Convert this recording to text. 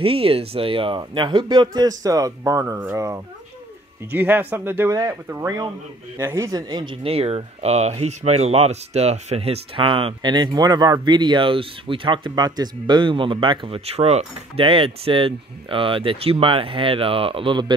He is a, now who built this burner? Did you have something to do with that, with the rim? Now, he's an engineer. He's made a lot of stuff in his time. And in one of our videos, we talked about this boom on the back of a truck. Dad said that you might have had a little bit